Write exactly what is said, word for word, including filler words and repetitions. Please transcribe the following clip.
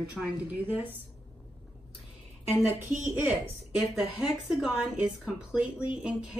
Trying to do this. And the key is, if the hexagon is completely encased,